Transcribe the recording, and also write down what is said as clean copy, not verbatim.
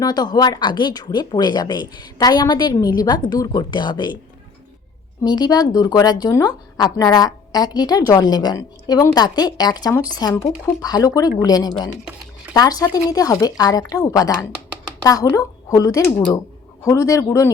হওয়ার আগে ঝরে পড়ে যাবে। তাই আমাদের মিলিবাগ দূর করতে হবে। মিলিবাগ দূর করার জন্য আপনারা 1 লিটার জল নেবেন এবং তাতে 1 চামচ শ্যাম্পু খুব ভালো করে গুলে নেবেন। তার সাথে নিতে হবে আর একটা উপাদান, তা হলো হলুদের গুঁড়ো। হলুদের গুঁড়ো।